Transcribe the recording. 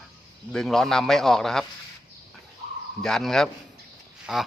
ดึงล้อนำไม่ออกนะครับ ยันครับ อ่ะ